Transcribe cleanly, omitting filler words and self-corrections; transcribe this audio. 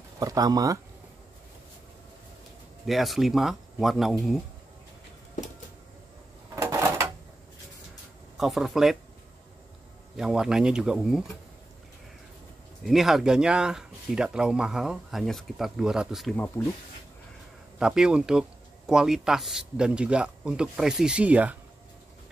Pertama, DS5 warna ungu, cover plate yang warnanya juga ungu. Ini harganya tidak terlalu mahal, hanya sekitar 250. Tapi untuk kualitas dan juga untuk presisi ya,